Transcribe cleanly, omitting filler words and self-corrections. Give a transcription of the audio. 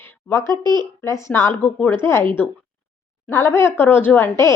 1 + 4 కూడితే 5. 41 రోజు అంటే.